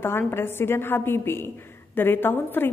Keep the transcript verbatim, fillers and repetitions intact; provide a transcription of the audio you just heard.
Pemerintahan Presiden Habibie dari tahun.